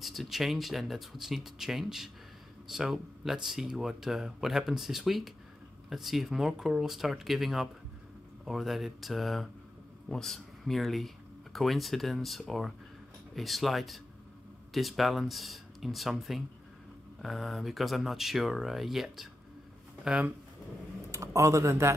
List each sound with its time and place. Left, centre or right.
0.0 s speech: centre
21.1 s speech: right